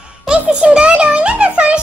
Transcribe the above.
Neyse şimdi öyle oyna da sonra.